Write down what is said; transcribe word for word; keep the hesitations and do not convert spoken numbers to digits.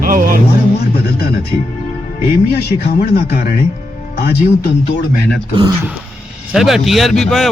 વારંવાર બદલતા નથી. એમની આ શિખામણના કારણે આજે હું તનતોડ મહેનત કરું છું. સાહેબ, આ ટીઆરબી પાસે.